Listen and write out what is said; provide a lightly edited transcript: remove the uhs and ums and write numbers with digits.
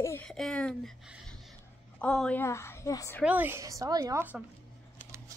And oh yeah, yes, really, it's really awesome.